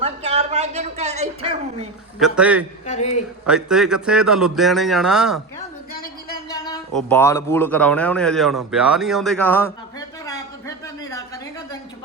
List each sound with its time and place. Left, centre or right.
0.0 s speech: centre
2.2 s speech: centre
2.8 s speech: centre
3.4 s speech: centre
5.9 s a sound: left
6.5 s speech: centre
10.2 s a sound: centre